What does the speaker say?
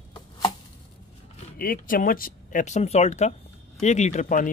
1 चम्मच Epsom salt का 1 litre पानी।